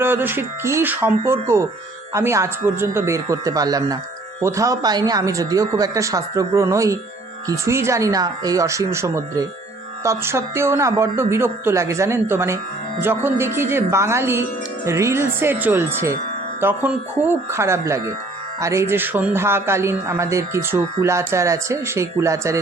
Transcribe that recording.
ত্রয়োদশীর কী সম্পর্ক আমি আজ পর্যন্ত বের করতে পারলাম না, কোথাও পাইনি। আমি যদিও খুব একটা শাস্ত্রজ্ঞ নই, কিছুই জানি না এই অসীম সমুদ্রে, তৎসত্ত্বেও না বড্ড বিরক্ত লাগে জানেন তো। মানে যখন দেখি যে বাঙালি রিলসে চলছে তখন খুব খারাপ লাগে। আর এই যে সন্ধ্যাকালীন আমাদের কিছু কুলাচার আছে, সেই কুলাচারে।